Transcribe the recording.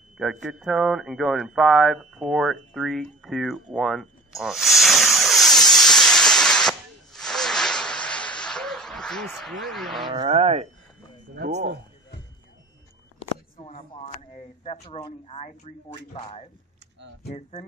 Got good tone and going in 5, 4, 3, 2, 1, on. All right. Cool. Going up on a Cesaroni i345. It